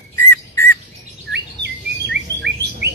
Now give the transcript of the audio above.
(no speech)